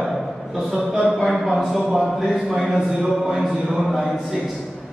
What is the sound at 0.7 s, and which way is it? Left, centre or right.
Speech, right.